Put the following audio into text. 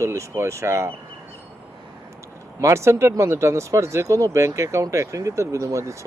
40 পয়সা। মার্চেন্ট্রেড money transfer যে কোনো ব্যাংক অ্যাকাউন্টে 1 রিঙ্গিতের বিনিময়ে দিচ্ছে।